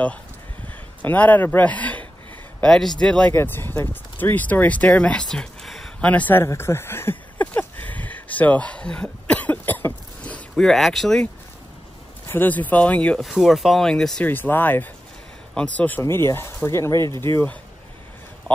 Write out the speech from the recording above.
I'm not out of breath, but I just did like a three-story Stairmaster on the side of a cliff. So we are actually, for those who are following this series live on social media, we're getting ready to do